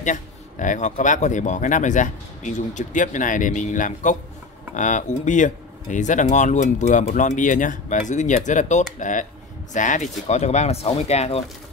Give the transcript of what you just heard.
Nhá. Đấy, hoặc các bác có thể bỏ cái nắp này ra, mình dùng trực tiếp như này để mình làm cốc uống bia thì rất là ngon luôn, vừa một lon bia nhá, và giữ nhiệt rất là tốt. Đấy, giá thì chỉ có cho các bác là 60k thôi.